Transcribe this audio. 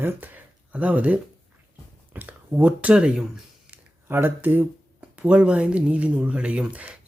அதாவது ஒற்றரையும் அடுத்து புகழ்வாய்ந்த நீதி நூல்களையும்.